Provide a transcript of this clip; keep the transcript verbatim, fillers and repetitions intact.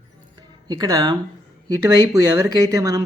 ఇక్కడ ఇటువైపు ఎవరికైతే మనం.